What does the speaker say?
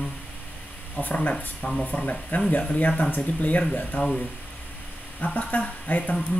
Overlap, spam overlap kan nggak kelihatan, jadi player nggak tahu ya. Apakah item.